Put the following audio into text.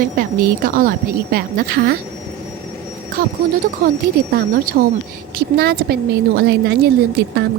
ๆแบบนี้ก็อร่อยไปอีกแบบนะคะ ขอบคุณทุกๆคนที่ติดตามรับชม คลิปหน้าจะเป็นเมนูอะไรนั้นอย่าลืมติดตาม